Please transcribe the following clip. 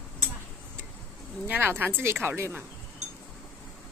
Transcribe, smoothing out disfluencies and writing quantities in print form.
人家老唐自己考虑嘛。